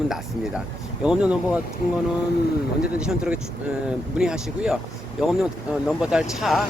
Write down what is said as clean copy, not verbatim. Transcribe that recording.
낫습니다. 영업용 넘버 같은 거는 언제든지 현트럭에 문의하시고요. 영업용 넘버 달 차.